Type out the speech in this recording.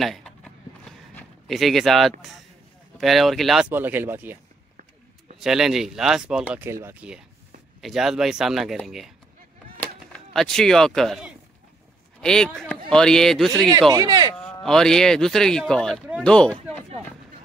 है। इसी के साथ पहले ओवर की लास्ट बॉल का खेल बाकी है। चलें जी, लास्ट बॉल का खेल बाकी है। एजाज भाई सामना करेंगे। अच्छी यॉर्कर, एक और ये दूसरे की कॉल और ये दूसरे की कॉल, दो।